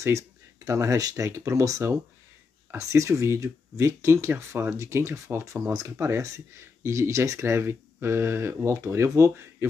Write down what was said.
Vocês que tá na hashtag promoção, assiste o vídeo, vê de quem que é a foto famosa que aparece e já escreve o autor. Eu vou.